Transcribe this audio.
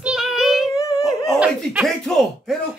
Oh, I di Kato. Hello.